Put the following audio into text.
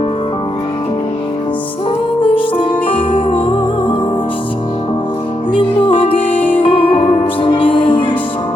Zabierz tę miłość, nie mogę jej już znieść.